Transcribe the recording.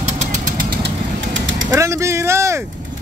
Ranbir.